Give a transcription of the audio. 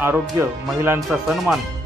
आरोग्य, महिलांचा सन्मान.